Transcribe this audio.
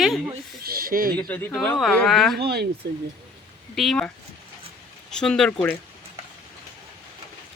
ও বাবা, ডিম হয়ে গেছে যে। ডিম সুন্দর করে।